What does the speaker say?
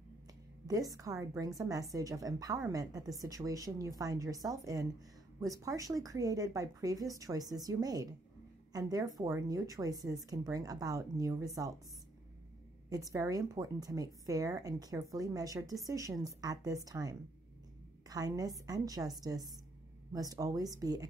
This card brings a message of empowerment that the situation you find yourself in was partially created by previous choices you made, and therefore new choices can bring about new results. It's very important to make fair and carefully measured decisions at this time. Kindness and justice must always be